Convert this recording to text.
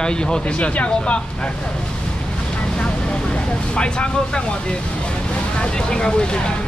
嘉义后天再。四只500。白葱好等我一下，我这先共买一下。